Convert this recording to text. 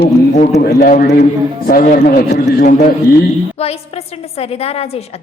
മുമ്പോട്ടും എല്ലാവരുടെയും സഹകരണം അഭ്യർത്ഥിച്ചുകൊണ്ട് ഈ വൈസ് പ്രസിഡന്റ് സരിത രാജേഷ്.